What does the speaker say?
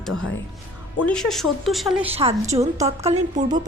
হয়। 1970 সালের 7 জুন তৎকালীন পূর্ব